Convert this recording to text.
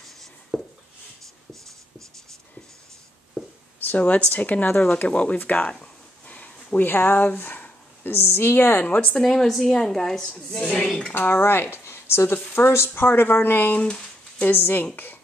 So let's take another look at what we've got. We have Zn. What's the name of Zn, guys? Zinc. All right. So the first part of our name is zinc.